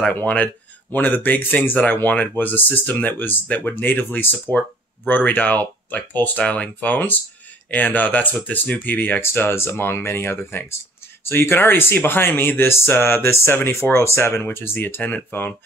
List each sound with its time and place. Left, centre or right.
0.1 s speech: centre; by 14.4 s left
14.4 s speech: left